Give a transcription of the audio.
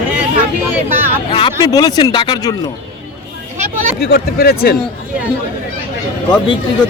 আপনি বলেছেন ডাকার জন্য। বিক্রি করতে পেরেছেন? বিক্রি।